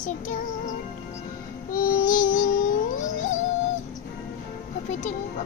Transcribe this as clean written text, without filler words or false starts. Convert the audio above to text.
So cute. Everything.